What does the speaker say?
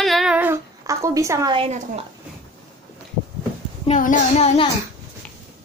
No, no, no. Aku bisa ngalahin atau enggak? No, no, no, no.